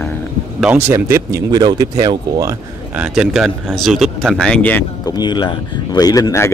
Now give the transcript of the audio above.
Đón xem tiếp những video tiếp theo của trên kênh YouTube Thanh Hải An Giang cũng như là Vĩ Linh AG.